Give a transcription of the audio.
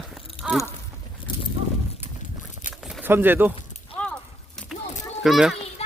선재도? 그러면?